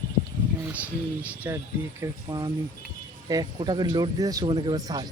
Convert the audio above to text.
Star দিয়ে পানি এক কোটা করে লোড দিয়ে সুমনকে এবার শ্বাস।